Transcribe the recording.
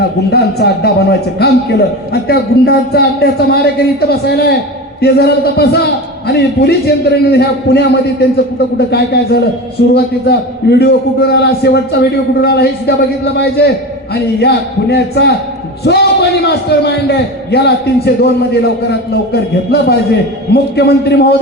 गुंडांचा अड्डा बनवायचं काम केलं आणि त्या गुंडांचा अड्ड्याचा मारेकरी इथं बसायला आहे, ते जरा तपासा. आणि पोलीस यंत्रणेने ह्या पुण्यामध्ये त्यांचं कुठं कुठं काय काय झालं, सुरुवातीचा व्हिडिओ कुठून आला, शेवटचा व्हिडिओ कुठून आला, हे सुद्धा बघितलं पाहिजे. आणि या पुण्याचा जो कोणी मास्टर माइंड आहे याला 302 मध्ये लवकरात लवकर घेतलं पाहिजे. मुख्यमंत्री महोदय.